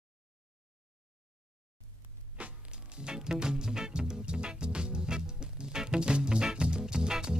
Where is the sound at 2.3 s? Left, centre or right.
Right.